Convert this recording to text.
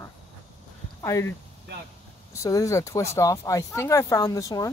So this is a twist off. I think I found this one.